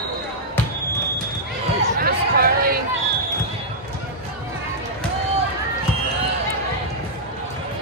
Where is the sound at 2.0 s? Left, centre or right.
Right.